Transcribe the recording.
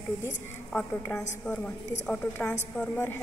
To this auto transformer. This auto transformer.